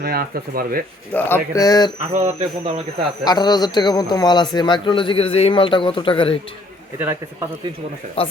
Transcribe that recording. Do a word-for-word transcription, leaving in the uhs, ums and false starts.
আস্তে আস্তে বাড়বে। আপনার আঠারো হাজার টাকা পর্যন্ত আমার কাছে আছে। আঠারো হাজার টাকা পর্যন্ত মাল আছে। মাইক্রোলজিকের যে এই মালটা কত টাকা রেট? এটা রাখতেছে পাঁচ হাজার তিনশো পঞ্চাশ টাকা।